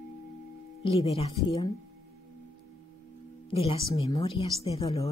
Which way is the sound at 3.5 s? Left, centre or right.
Centre.